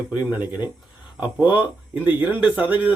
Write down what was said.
புரியும் நினைக்கிறேன். அப்போது இந்த 2%